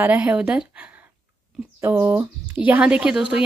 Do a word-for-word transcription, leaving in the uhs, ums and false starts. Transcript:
रहा है उधर। तो यहाँ देखिए दोस्तों।